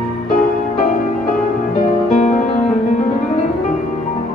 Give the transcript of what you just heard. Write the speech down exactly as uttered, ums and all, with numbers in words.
(no speech)